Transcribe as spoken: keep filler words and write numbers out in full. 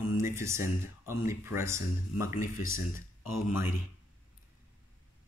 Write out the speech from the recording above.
Omnificent, omnipresent, magnificent, almighty.